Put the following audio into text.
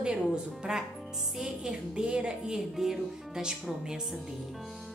Poderoso para ser herdeira e herdeiro das promessas dele.